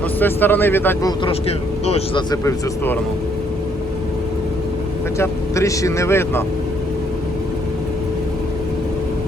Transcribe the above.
Ну, з цієї сторони, видать, був трошки дощ зацепив цю сторону. Хоча тріщин не видно.